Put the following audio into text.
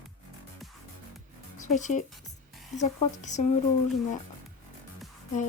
Słuchajcie, zakładki są różne.